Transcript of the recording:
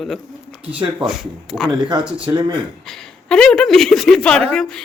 কিসের পারফিউম? ওখানে লেখা আছে ছেলে মেয়ে। আরে ওটা মেয়েদের পারফিউম।